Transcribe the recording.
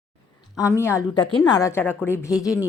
আমি আলুটাকে নাড়াচাড়া করে ভেজে নিয়ে।